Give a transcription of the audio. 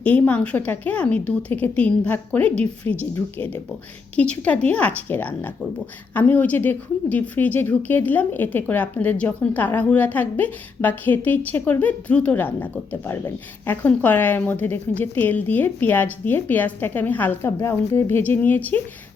এই মাংসটাকে আমি 2 থেকে 3 ভাগ করে ডিপ ফ্রিজে ঢুকিয়ে দেব। কিছুটা দিয়ে আজকে রান্না করব। আমি ওই যে দেখুন ডিপ ফ্রিজে ঢুকিয়ে দিলাম, এতে করে আপনাদের যখন তাড়াহুড়া থাকবে বা খেতে ইচ্ছে করবে দ্রুত রান্না করতে পারবেন। এখন কড়াইয়ের মধ্যে দেখুন যে তেল দিয়ে পেঁয়াজ দিয়ে পেঁয়াজটাকে আমি হালকা ব্রাউন করে ভেজে নিয়েছি।